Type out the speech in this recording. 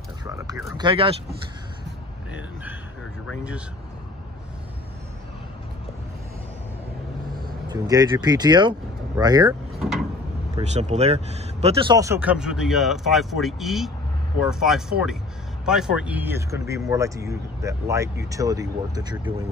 That's right up here. Okay, guys. And there's your ranges. To engage your PTO right here. Pretty simple there. But this also comes with the 540E or 540. 540E is going to be more like that light utility work that you're doing.